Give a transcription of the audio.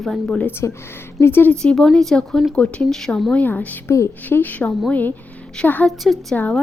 ভগবান বলেছে, নিজের জীবনে যখন কঠিন সময় আসবে সেই সময়ে সাহায্য চাওয়ার।